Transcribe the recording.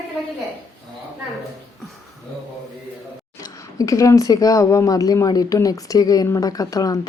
Okay friends, ಈಗ ಅವ್ವ ಮಾದ್ಲಿ ಮಾಡಿಟ್ಟು ನೆಕ್ಸ್ಟ್ ಈಗ ಏನು ಮಾಡಕತ್ತಾಳ ಅಂತ.